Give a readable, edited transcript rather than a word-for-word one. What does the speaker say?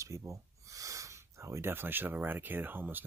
People. We definitely should have eradicated homelessness.